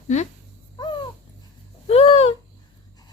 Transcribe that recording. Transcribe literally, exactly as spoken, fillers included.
หืม